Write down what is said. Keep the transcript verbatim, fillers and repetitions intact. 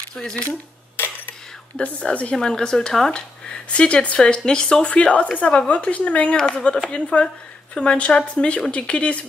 So, ihr Süßen. Und das ist also hier mein Resultat. Sieht jetzt vielleicht nicht so viel aus, ist aber wirklich eine Menge. Also wird auf jeden Fall für meinen Schatz, mich und die Kiddies.